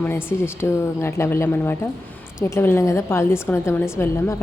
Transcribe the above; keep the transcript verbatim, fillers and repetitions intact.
అనేసి జస్ట్ అట్లా వెళ్ళామన్నమాట. ఎట్లా వెళ్ళాం కదా, పాలు తీసుకుని వద్దామనేసి వెళ్ళాము. అక్కడ.